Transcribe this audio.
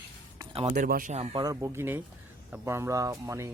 আমাদের বাসায় আম পাড়ার বগি নেই। তারপর আমরা মানে।